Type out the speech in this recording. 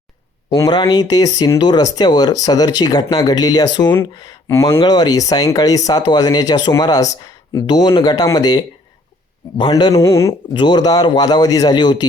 उमराणी ते सिंदूर रस्त्यावर सदरची घटना घडलेली असून मंगळवारी सायंकाळी 7 वाजण्याच्या सुमारास दोन गटामध्ये भांडण होऊन जोरदार वादावादी झाली होती.